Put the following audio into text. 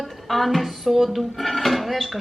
а не соду. Але я ж кажу,